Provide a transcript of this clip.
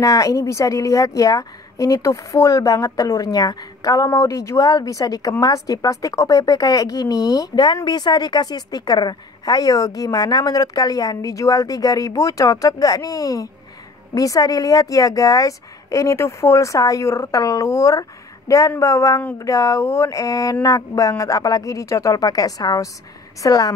Nah, ini bisa dilihat ya, ini tuh full banget telurnya. Kalau mau dijual bisa dikemas di plastik OPP kayak gini dan bisa dikasih stiker. Hayo, gimana menurut kalian? Dijual 3.000 cocok gak nih? Bisa dilihat ya guys, ini tuh full sayur telur dan bawang daun, enak banget apalagi dicocol pakai saus. Selamat.